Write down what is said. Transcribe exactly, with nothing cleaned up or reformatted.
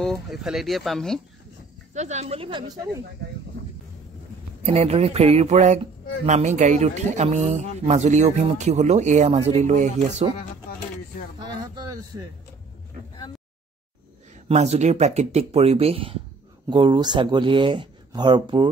এইফালেদিয়ে পামহি। এনেদৰে ফেৰীৰ পৰা নামি গাড়ীত উঠি আমি মাজুলী অভিমুখী হ'লোঁ। এয়া মাজুলীলৈ আহি আছোঁ। মাজুলীৰ প্ৰাকৃতিক পৰিৱেশ গৰু ছাগলীৰে ভৰপূৰ।